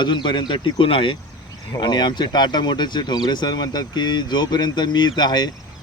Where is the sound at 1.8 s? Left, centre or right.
Left.